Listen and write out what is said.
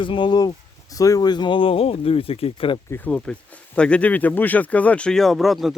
Змолов, соєвий змолов. О, дивіться, який крепкий хлопець. Так, дядя Вітя, будеш зараз казати, що я обратно.